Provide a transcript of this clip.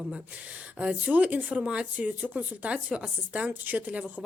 Цю інформацію, цю консультацію асистент вчителя вихователя.